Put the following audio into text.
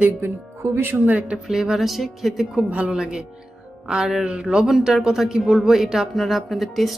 দেখবেন খুবই সুন্দর একটা ফ্লেভার আসে, খেতে খুব ভালো লাগে। আর লবণটার কথা কি বলবো, এটা আপনারা আপনাদের টেস্ট।